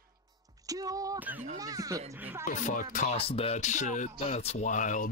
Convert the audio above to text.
Do not. The fuck, toss that shit. That's wild.